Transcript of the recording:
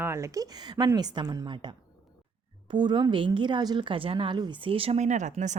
వాళ్ళకి మనం ఇస్తామన్నమాట. పూర్వం వేంగిరాజుల ఖజానాలు విశేషమైన రత్న.